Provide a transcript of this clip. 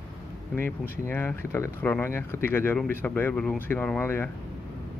Ini fungsinya, kita lihat krononya, ketiga jarum di subdial berfungsi normal ya.